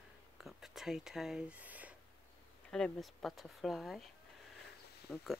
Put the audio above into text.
Got potatoes. Hello, Miss Butterfly. We've got